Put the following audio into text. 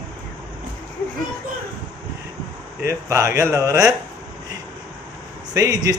ये पागल औरत सही जिस।